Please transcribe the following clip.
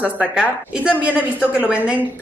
Hasta acá. Y también he visto que lo venden.